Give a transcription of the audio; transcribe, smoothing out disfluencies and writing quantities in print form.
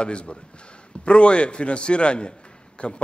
Izbore. Prvo je finansiranje kampanje.